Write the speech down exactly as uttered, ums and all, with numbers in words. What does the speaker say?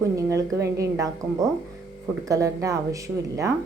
കുഞ്ഞുങ്ങൾക്ക് വേണ്ടി ഉണ്ടാക്കുമ്പോൾ ഫുഡ് കളറിന്റെ ആവശ്യമില്ല.